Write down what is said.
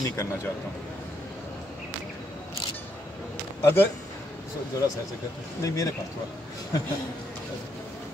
नहीं करना चाहता हूँ। अगर जरा सा ऐसे करते नहीं, मेरे पास थोड़ा।